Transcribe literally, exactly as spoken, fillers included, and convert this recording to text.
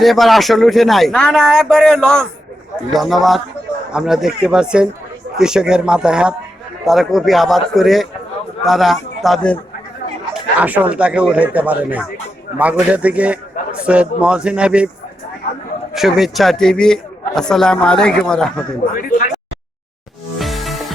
এবার আসল উঠে নাই? না না, একবারে লস। ধন্যবাদ। আমরা দেখতে পাচ্ছেন কৃষকের মাথায় হাত, তারা কপি আবাদ করে তারা তাদের আসল টাকা উঠাইতে পারে নাই। মাগুরা থেকে সৈয়দ মহসিন হাবিব, শুভেচ্ছা টিভি। আসসালামু আলাইকুম রহমতুল্লাহ।